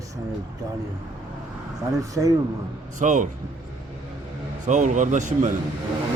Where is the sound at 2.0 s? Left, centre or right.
Centre.